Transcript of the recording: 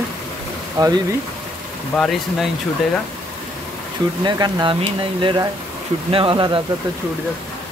अभी भी बारिश नहीं छूटेगा, छूटने का नाम ही नहीं ले रहा है। छूटने वाला रहता तो छूट जाता।